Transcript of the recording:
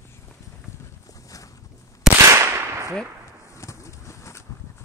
Hit.